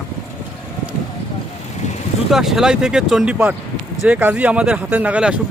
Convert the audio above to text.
জুতা সেলাই থেকে চণ্ডীপাঠ, যে কাজই আমাদের হাতের নাগালে আসুক।